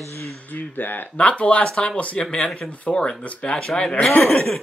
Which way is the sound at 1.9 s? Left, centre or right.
Left.